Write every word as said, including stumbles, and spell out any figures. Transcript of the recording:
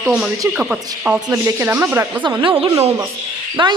Olmadığı için kapatır. Altına bir lekelenme bırakmaz ama ne olur ne olmaz. Ben